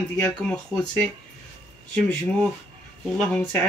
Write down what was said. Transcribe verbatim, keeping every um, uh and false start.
ديالكم اخوتي، جمجموه. والله تعالى.